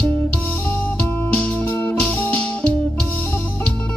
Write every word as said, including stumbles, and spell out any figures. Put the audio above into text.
(no speech)